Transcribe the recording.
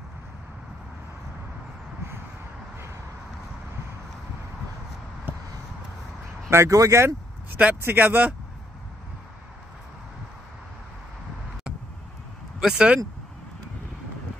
Now go again. Step together. Listen.